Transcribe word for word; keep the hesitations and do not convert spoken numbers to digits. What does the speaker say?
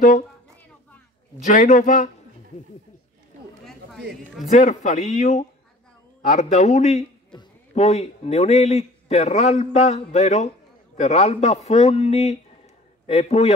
Genova, Zerfaliu, Ardauli, poi Neoneli, Terralba, vero? Terralba, Fonni e poi.